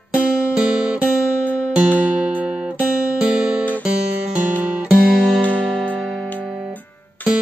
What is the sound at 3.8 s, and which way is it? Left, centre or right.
Music, centre.